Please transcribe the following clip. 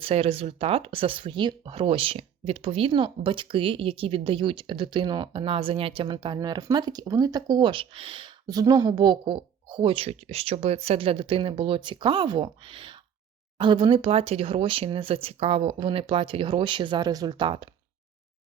Цей результат за свої гроші. Відповідно, батьки, які віддають дитину на заняття ментальної арифметики, вони також з одного боку хочуть, щоб це для дитини було цікаво, але вони платять гроші не за цікаво, вони платять гроші за результат.